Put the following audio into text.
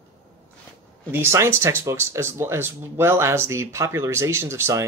The science textbooks, as well as the popularizations of science,